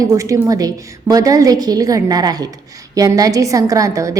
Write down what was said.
गोष्टींमध्ये बदल देखील घडणार आहेत. यंदाची संक्रांत.